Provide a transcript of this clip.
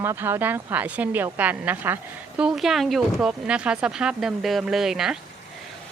มะพร้าวด้านขวาเช่นเดียวกันนะคะ ทุกอย่างอยู่ครบนะคะ สภาพเดิมๆเลยนะ